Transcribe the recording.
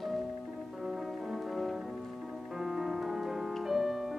(no speech)